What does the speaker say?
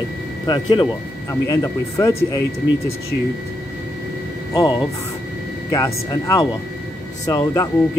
Per kilowatt, and we end up with 38 meters cubed of gas an hour. So that will